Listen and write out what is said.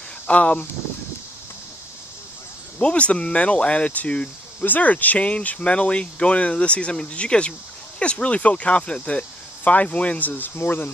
What was the mental attitude? Was there a change mentally going into this season? I mean, did you guys really feel confident that 5 wins is more than